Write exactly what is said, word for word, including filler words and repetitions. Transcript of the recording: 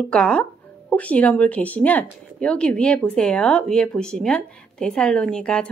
뭘까? 혹시 이런 분 계시면 여기 위에 보세요. 위에 보시면 데살로니가.